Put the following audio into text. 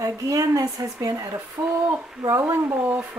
Again, this has been at a full rolling boil for